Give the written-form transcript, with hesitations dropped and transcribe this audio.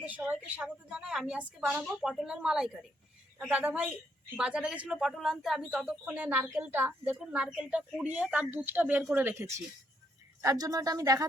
সবাইকে স্বাগত জানাই। আমি আজকে বানাবো পটলের মালাইকারি। তা দাদাভাই বাজারে গেছিলো পটল আনতে, আমি ততক্ষণে নারকেলটা দেখুন, নারকেলটা কুড়িয়ে তার দুধটা বের করে রেখেছি। তার জন্য এটা আমি দেখা।